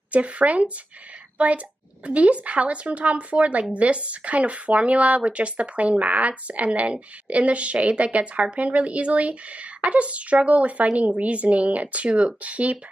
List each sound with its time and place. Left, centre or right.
0.1 s speech: right
2.0 s speech: right